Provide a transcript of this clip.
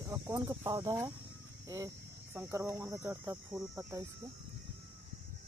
कौन का पौधा है ये? शंकर भगवान का चढ़ता है फूल पत्ता इसके।